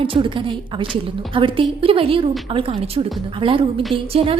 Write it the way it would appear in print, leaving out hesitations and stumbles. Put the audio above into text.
കാണിച്ചു കൊടുക്കാനായി അവൾ ചെല്ലുന്നു. അവിടുത്തെ ഒരു വലിയ റൂം അവൾ കാണിച്ചു കൊടുക്കുന്നു. അവൾ ആ റൂമിന്റെ ജനാല